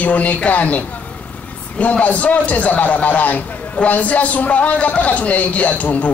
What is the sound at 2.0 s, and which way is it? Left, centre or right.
A man's voice, left.